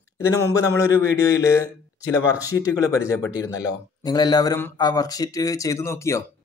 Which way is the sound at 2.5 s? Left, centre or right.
Centre.